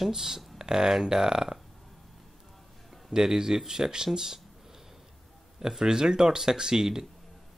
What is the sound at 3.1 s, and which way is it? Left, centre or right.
Speech, centre.